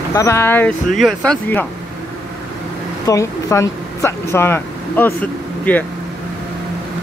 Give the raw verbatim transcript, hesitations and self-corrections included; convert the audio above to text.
拜拜，十月三十一号，中山站上了二十点。